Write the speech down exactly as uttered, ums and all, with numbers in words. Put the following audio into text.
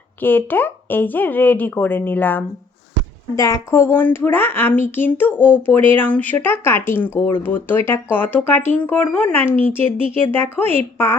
কেটে এই যে রেডি করে নিলাম। দেখো বন্ধুরা, আমি কিন্তু ওপরের অংশটা কাটিং করব। তো এটা কত কাটিং করব না, নিচের দিকে দেখো এই পা।